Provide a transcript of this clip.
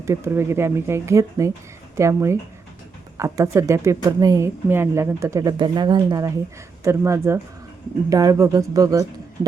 Paper वगैरे आम्ही काही घेत नाही, त्यामुळे आता सध्या पेपर नाही आहेत. मी आणल्यानंतर त्या डब्यांना घालणार आहे. तर माझं डाळ बघत बघत.